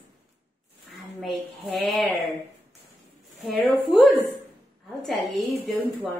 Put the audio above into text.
I make hair. Hair of whose? I'll tell you, don't worry.